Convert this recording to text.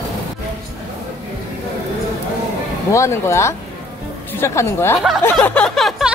뭐 하는 거야? 주작하는 거야?